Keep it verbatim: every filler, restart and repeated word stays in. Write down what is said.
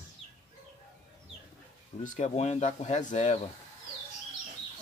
Por isso que é bom andar com reserva.